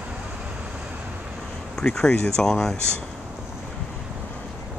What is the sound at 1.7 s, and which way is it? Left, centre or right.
Speech, centre.